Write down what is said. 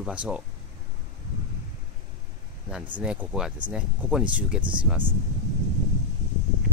場所なんですね。ここがですね、ここに集結します。